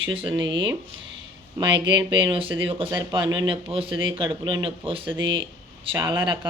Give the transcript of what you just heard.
Issues ఉన్నాయి. Migraine pain వస్తుంది, ఒకసారి పన్ను నొప్పి వస్తుంది, కడుపులో నొప్పి వస్తుంది, చాలా రకాల.